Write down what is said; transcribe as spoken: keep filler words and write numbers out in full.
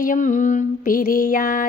Priya.